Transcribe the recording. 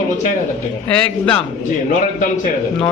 4000 টাকা। একদম। জি, নরের দাম 4000।